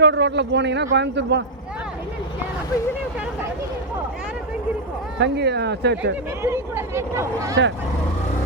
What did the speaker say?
ரோட்டில் போனீங்கன்னா கோயம்புத்தூர் சங்கி. சரி சரி சரி.